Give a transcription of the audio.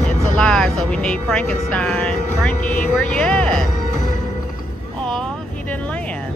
It's alive, so we need Frankenstein. Frankie, where you at? Aw, he didn't land.